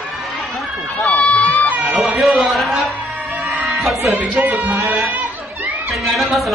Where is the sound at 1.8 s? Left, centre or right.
Centre.